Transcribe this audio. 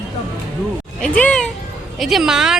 এই যে মা।